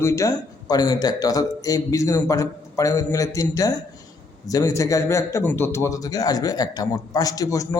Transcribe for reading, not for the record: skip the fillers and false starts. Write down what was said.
দুইটা, পাটিগণিত একটা। অর্থাৎ এই বীজগণিত পাটিগণিত মিলে তিনটা, জ্যামিতি থেকে আসবে একটা এবং তথ্যপত্র থেকে আসবে একটা। মোট 5টি প্রশ্ন।